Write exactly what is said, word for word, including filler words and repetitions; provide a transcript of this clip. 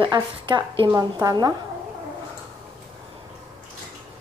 Africa et Montana.